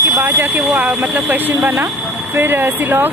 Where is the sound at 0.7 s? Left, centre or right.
Right.